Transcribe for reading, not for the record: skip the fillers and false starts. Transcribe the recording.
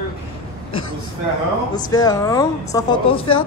Os ferrão. Os ferrão. Só faltou os ferros.